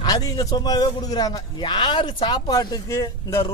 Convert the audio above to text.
அது இங்க சும்மாவே கொடுக்குறாங்க. யாரு சாப்பாட்டுக்கு இந்த?